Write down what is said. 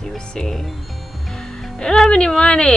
You see, I don't have any money.